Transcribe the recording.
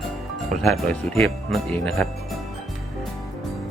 พระธาตุดอยสุเทพนั่นเองนะครับ